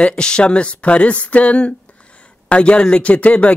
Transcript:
şemsperest in, eger li kitêbek.